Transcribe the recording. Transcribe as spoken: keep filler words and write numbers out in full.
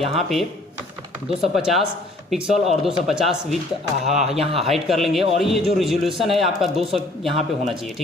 यहाँ पे दो सौ पचास पिक्सल और दो सौ पचास विड्थ यहाँ हाइट कर लेंगे। और ये जो रिजोल्यूशन है आपका दो सौ यहाँ पे होना चाहिए, ठीक।